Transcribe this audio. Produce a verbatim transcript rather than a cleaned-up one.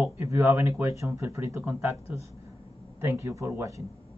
If you have any question, feel free to contact us. Thank you for watching.